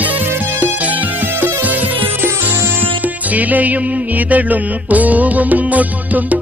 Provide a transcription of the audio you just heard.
ഇലയും ഇതളും പൂവും മൊട്ടും.